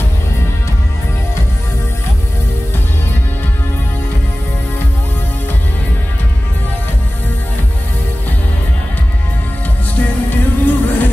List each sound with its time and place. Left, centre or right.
9.9 s music: left